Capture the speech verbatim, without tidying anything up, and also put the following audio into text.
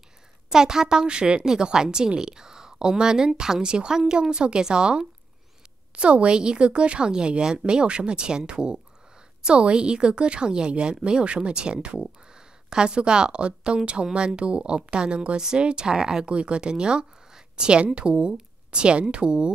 在他当时那个环境里，엄마는 당시 환경 속에서 作为一个歌唱演员没有什么前途。作为一个歌唱演员没有什么前途。 가수가 어떤 전망도 없다는 것을 잘 알고 있거든요. 前途，前途。